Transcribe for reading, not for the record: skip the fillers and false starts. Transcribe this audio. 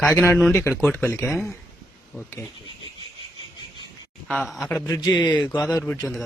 కాకినాడ నుండి ఇక్కడ కోటిపల్లికే. ఓకే. అక్కడ బ్రిడ్జి, గోదావరి బ్రిడ్జి ఉంది కదా.